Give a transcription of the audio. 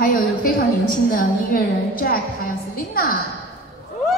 还有非常年轻的音乐人 Jack，还有 Selina。